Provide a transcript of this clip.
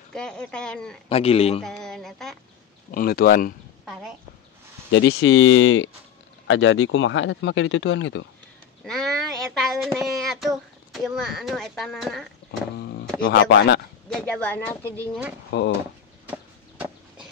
Ke eta Ngagiling. Eta. Nutuan. Pare. Jadi si Ajadi kumaha eta make ditutuan gitu? Nah, eta eune atuh ieu mah anu eta nana. Nu hapana? Jajabana ti dinya. Heeh.